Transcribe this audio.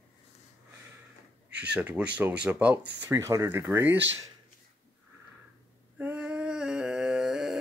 She said the wood stove is about 300 degrees.